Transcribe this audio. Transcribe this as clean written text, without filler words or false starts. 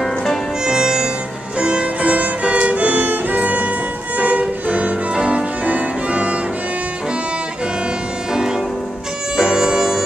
(no speech)